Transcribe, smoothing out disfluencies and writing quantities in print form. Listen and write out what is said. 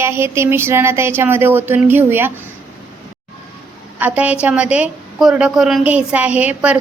आहे ते मिश्रण आता याच्यामध्ये ओतून घेऊया. आता याच्यामध्ये कोरडं करून घ्यायचं आहे.